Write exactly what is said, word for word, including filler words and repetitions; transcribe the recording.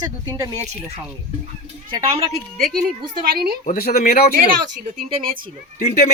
দু তিনটে মেয়ে ছিল সঙ্গে, সেটা আমরা ঠিক দেখিনি, বুঝতে পারিনি। ওদের সাথে মেয়েরাও ছিল? মেয়েরাও ছিল, তিনটে মেয়ে ছিল। তিনটে।